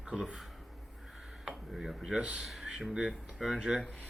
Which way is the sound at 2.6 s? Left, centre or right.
Centre.